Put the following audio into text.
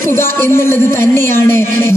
എന്നുള്ളത് തന്നെയാണ്.